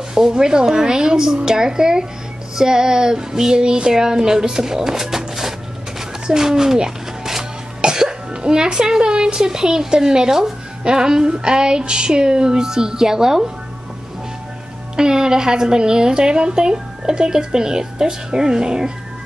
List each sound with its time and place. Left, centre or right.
0.1 s music: centre
5.9 s a sound: centre
7.8 s a woman's voice: centre
15.0 s a woman's voice: centre